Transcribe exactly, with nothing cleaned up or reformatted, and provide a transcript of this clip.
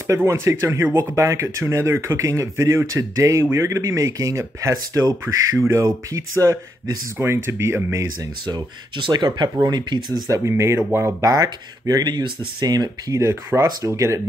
Everyone, Takedown here. Welcome back to another cooking video. Today we are going to be making pesto prosciutto pizza. This is going to be amazing. So just like our pepperoni pizzas that we made a while back, we are going to use the same pita crust. It'll get it